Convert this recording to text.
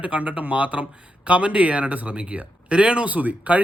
കണ്ടിട്ട് മാത്രം കമന്റ് ചെയ്യാനായിട്ട് ശ്രമിക്കുക. രേണു സുധി.